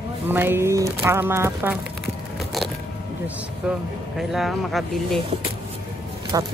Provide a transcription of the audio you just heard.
May tama pa. Diyos ko, kailangan makabili.